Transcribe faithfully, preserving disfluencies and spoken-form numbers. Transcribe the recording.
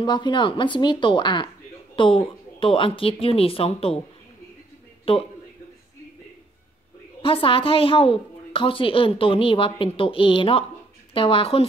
บ่พี่น้องมันสิมีโตอะโตโตอังกฤษอยู่นี่สองโต โต ภาษาไทยเฮาเขาสิเอิ้นตัวนี้ว่าเป็นตัว A เนาะแต่ว่าคน